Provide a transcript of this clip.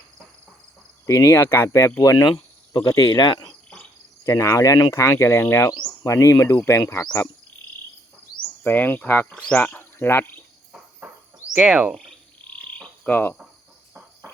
ปีนี้อากาศแปรปรวนเนาะปกติแล้ว จะหนาวแล้วน้ำค้างจะแรงแล้ว วันนี้มาดูแปลงผักครับ แปลงผักสลัด แก้ว ก็